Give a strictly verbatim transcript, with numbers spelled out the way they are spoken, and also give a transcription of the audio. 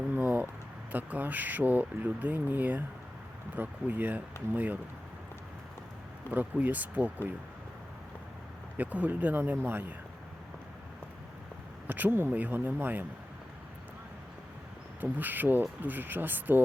Така, що людині бракує миру, бракує спокою, якого людина не має. А чому ми його не маємо? Тому що дуже часто